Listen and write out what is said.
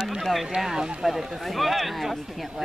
Go down, but at the same time, you can't let.